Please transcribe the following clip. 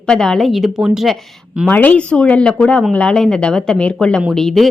இருப்பதால இது போன்ற மழை சூழல்ல கூட அவங்களால இந்த தவத்தை மேற்கொள்ள முடியுது.